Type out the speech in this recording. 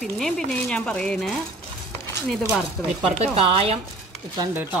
പിന്നെയും പിന്നെയും ഞാൻ പറയണ്, ഇനി ഇത് വറുത്ത് ഇപ്പുറത്ത് കായം ഇട്ടുണ്ട് കേട്ടോ.